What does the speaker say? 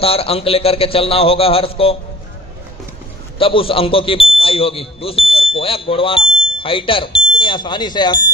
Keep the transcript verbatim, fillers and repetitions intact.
अंक लेकर के चलना होगा हर्ष को, तब उस अंकों की भरपाई होगी। दूसरी ओर कोया गोड़वान फाइटर इतनी आसानी से अंक।